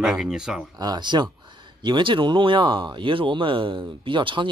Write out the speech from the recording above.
卖给你算了。啊，行，因为这种龙阳也是我们比较常见。